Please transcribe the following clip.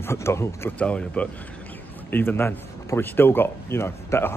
McDonald's, I tell you. But even then, I probably still got, you know, better.